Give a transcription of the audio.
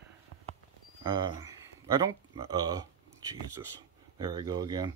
I don't, Jesus, there I go again.